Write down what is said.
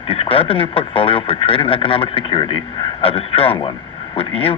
Described the new portfolio for trade and economic security as a strong one, with EU.